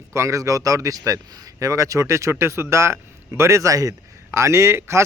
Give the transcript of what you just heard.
काँग्रेस गवतावर दिसत आहेत. हे बघा, छोटे छोटेसुद्धा बरेच आहेत आणि खास.